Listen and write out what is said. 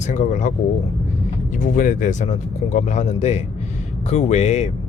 생각을 하고 이 부분에 대해서는 공감을 하는데, 그 외에.